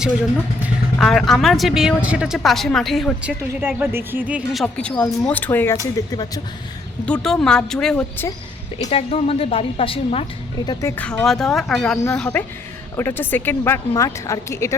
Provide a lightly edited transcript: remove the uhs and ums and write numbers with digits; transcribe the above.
ওই জন্য। আর আমার যে বিয়ে হচ্ছে সেটা হচ্ছে পাশে মাঠেই হচ্ছে, তো সেটা একবার দেখিয়ে দিই। এখানে সব কিছু অলমোস্ট হয়ে গেছে, দেখতে পাচ্ছ দুটো মাঠ জুড়ে হচ্ছে। তো এটা একদম আমাদের বাড়ির পাশের মাঠ, এটাতে খাওয়া দাওয়া আর রান্না হবে। ওটা হচ্ছে সেকেন্ড মাঠ আর কি। এটা।